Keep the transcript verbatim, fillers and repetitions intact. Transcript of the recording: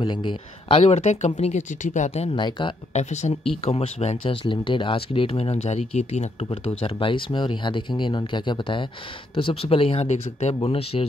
मिलेंगे। आगे बढ़ते हैं, कंपनी के चिट्ठी पे आते हैं। Nykaa F S N e commerce ventures limited आज की डेट में इन्होंने जारी की तीन अक्टूबर दो हज़ार बाईस में। और यहाँ देखेंगे इन्होंने क्या क्या बताया। तो सबसे पहले यहाँ देख सकते हैं बोनस शेयर।